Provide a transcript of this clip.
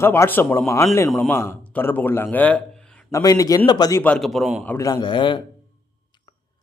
WhatsApp மூலமாக, online மூலமாக தொடர்பு கொள்ளாங்க. நம்ம இன்றைக்கி என்ன பதிவு பார்க்க போகிறோம் அப்படின்னாங்க.